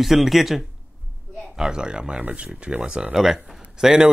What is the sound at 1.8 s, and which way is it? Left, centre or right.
A man's voice, right.